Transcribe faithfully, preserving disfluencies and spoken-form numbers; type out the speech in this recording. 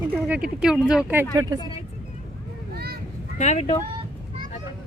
इथे बघा किती क्यूट झोका आहे छोटस. हा बेटो.